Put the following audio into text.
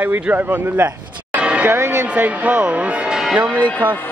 We drive on the left. Going in St. Paul's normally costs